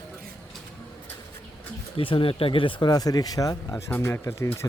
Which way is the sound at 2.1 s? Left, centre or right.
Left.